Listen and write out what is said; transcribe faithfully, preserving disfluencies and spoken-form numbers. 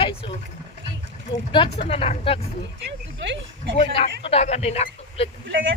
মুখ ডাকছো না নাক ডাকছো? ওই নাক তো ডাকা নেই, নাক তো খুলে। খুলে।